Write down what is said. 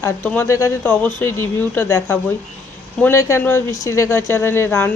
আর তোমাদের কাছে তো অবশ্যই রিভিউটা দেখাবোই। মনে ক্যানভাস বৃষ্টিলেখা চ্যানেলে রান্না।